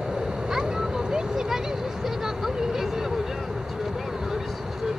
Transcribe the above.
Ah non, mon but c'est d'aller jusque dans au milieu. Vas-y, reviens, tu vas voir, à mon avis, si tu vas.